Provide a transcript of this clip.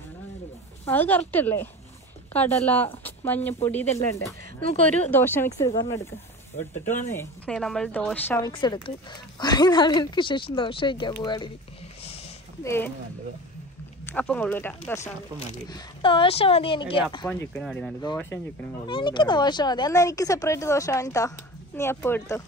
അത് കറക്റ്റ് അല്ലേ? കടല, മഞ്ഞപ്പൊടി ഇതെല്ലാം ഉണ്ട്. നമുക്കൊരു ദോശ മിക്സ് എടുക്കാം, എടുക്കാം. നമ്മൾ ദോശ മിക്സ് എടുത്തു. കുറേ നാളുകൾക്ക് ശേഷം ദോശ കഴിക്കാൻ പോവാണെങ്കിൽ അപ്പം കൊള്ളൂല. ദോശ മതി. ദോശ മതി എനിക്ക്. അപ്പം ചിക്കനും മതി. ദോശയും ചിക്കനും. എനിക്ക് ദോശ മതി. എന്നാ എനിക്ക് സെപ്പറേറ്റ് ദോശ വാങ്ങിത്താ. നീ അപ്പം എടുത്തോ.